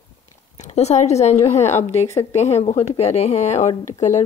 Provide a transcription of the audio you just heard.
तो सारे डिज़ाइन जो हैं आप देख सकते हैं, बहुत ही प्यारे हैं और कलर।